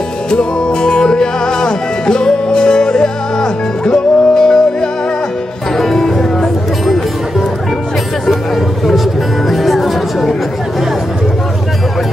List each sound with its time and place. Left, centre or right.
0.3 s music: left
5.8 s music: centre
8.5 s a sound: centre
9.5 s music: centre